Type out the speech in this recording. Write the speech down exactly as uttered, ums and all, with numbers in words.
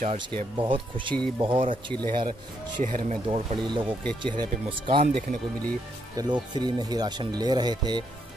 Charge किया। बहुत खुशी, बहुत अच्छी लहर शहर में दौड़ पड़ी। लोगों के चेहरे पे मुस्कान देखने को मिली कि लोग फ्री में ही राशन ले रहे थे।